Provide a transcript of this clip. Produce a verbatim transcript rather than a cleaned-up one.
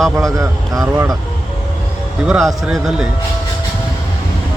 ಬಳಗ ಧಾರವಾಡ ಇವರ ಆಶ್ರಯದಲ್ಲಿ.